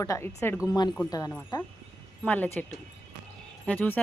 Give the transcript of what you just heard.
ఇటు సైడ్ గుమ్మానికి ఉంటుంది అనమాట మల్లె చెట్టు. ఇక చూసారు.